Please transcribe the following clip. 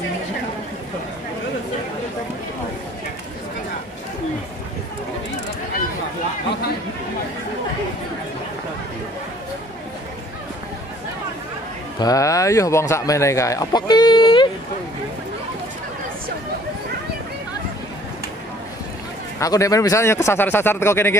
Bayuh wong sakmene kae. Apa ki? Aku nek misalnya kesasar-sasar teko kene iki.